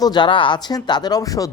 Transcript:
যারা আছেন তাদের অবশ্য।